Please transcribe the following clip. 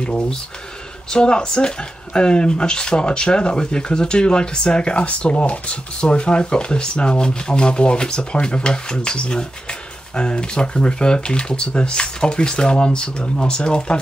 Candles. So that's it. I just thought I'd share that with you because I do, like I say, I get asked a lot. So if I've got this now on my blog, it's a point of reference, isn't it? So I can refer people to this. Obviously, I'll answer them. I'll say, oh, thanks.